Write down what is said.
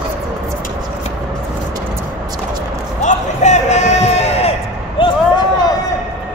오케이!